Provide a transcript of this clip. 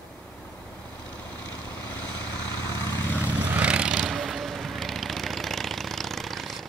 (no speech)